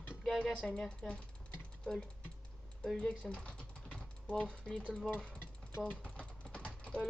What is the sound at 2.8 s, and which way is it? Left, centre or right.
Speech, centre.